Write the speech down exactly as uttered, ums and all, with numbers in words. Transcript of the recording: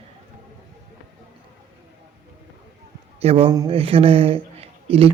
এবং এখানে।